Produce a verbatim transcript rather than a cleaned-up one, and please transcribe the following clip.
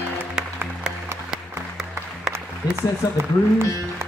It sets up the groove.